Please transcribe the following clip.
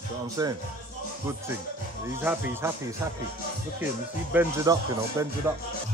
You know what I'm saying? Good thing. He's happy, he's happy, he's happy. Look at him, he bends it up, you know, bends it up.